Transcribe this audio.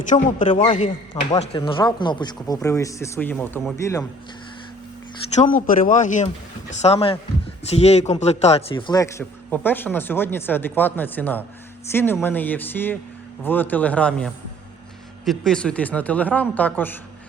В чому переваги? А бачите, нажав кнопочку по привичці своїм автомобілем. В чому переваги саме цієї комплектації Flagship? По-перше, на сьогодні це адекватна ціна. Ціни в мене є всі в Телеграмі. Підписуйтесь на Телеграм також.